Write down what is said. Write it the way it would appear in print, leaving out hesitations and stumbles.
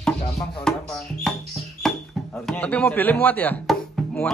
Gampang, soal gampang. Harusnya tapi mobilnya muat ya? Muat.